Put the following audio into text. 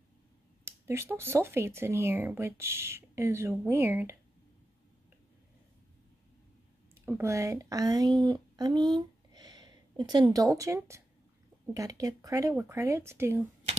There's no sulfates in here, which is weird. But I mean, it's indulgent. Gotta give credit where credit's due.